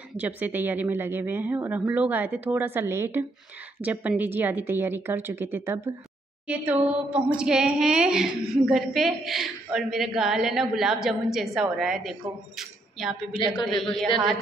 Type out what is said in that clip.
जब से तैयारी में लगे हुए हैं। और हम लोग आए थे थोड़ा सा लेट, जब पंडित जी आदि तैयारी कर चुके थे तब। ये तो पहुंच गए हैं घर पे और मेरा गाल है ना गुलाब जामुन जैसा हो रहा है, देखो यहाँ पे भी लग रही है, हाथ।